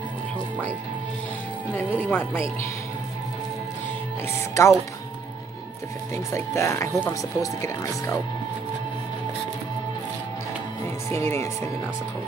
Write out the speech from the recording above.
I hope and I really want my scalp, different things like that. I hope I'm supposed to get it on my scalp. I didn't see anything that said you're not supposed.